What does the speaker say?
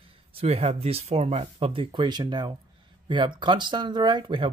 So we have this format of the equation now. We have constant on the right, we have